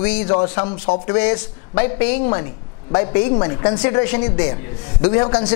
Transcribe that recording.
Movies or some softwares by paying money. By paying money, consideration is there. Yes. Do we have consideration?